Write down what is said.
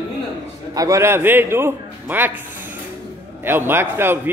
Agora é a vez do Max. É o Max ao vivo.